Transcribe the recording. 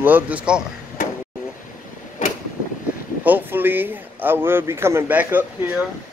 Love this car. Hopefully, I will be coming back up here.